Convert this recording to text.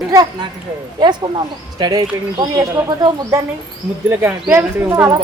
నాకు వేసుకుందాం. స్టడీ అయిపోయింది. కొన్ని వేసుకోకపోతే ముద్దని ముద్దులకి ప్రేమించుకుందాం అలా.